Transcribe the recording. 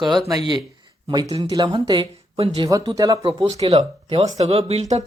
कळत नाहीये. मैत्रीण तिला म्हणते, पण जेव्हा तू त्याला प्रपोज केलं तेव्हा सगळं बिल तर